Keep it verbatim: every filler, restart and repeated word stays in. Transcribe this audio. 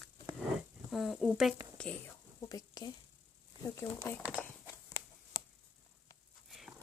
어, 오백 개예요. 오백 개. 여기 오백 개.